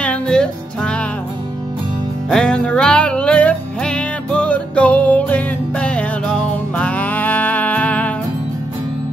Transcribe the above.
This time, and the right left hand put a golden band on mine.